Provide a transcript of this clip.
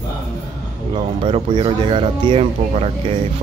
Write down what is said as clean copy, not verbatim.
Los bomberos pudieron llegar a tiempo para que